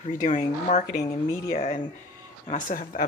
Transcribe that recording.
Redoing marketing and media, and I still have the